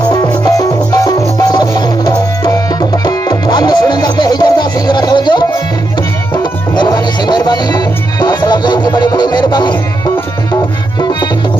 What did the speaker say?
بند سݨیندا پئے ہجر دا سئیں، ذرا توجہ۔ مہربانی سئیں، مہربانی۔ حوصلہ افزائی کی بڑی بڑی مہربانی۔